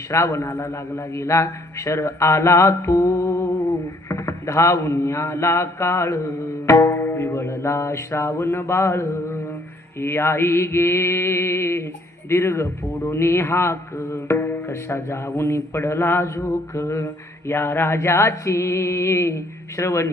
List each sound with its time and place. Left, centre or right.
0.1 s mantra: left
6.7 s music: left
6.9 s mantra: left